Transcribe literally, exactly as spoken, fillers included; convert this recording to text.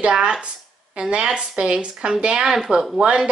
Dots in that space, come down and put one